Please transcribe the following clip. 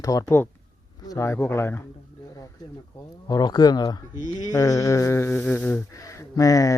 ถอดพวก สายพวกอะไรเนาะ เดี๋ยวรอเครื่องมาก่อน อ๋อรอเครื่องเหรอ เออเออเออเออเออแม่